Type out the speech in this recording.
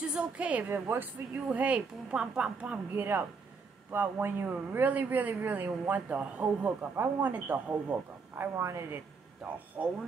Is okay if it works for you. Hey, boom, pam, pam, pam, get up. But when you really, really, really want the whole hookup, I wanted the whole hookup. I wanted it the whole.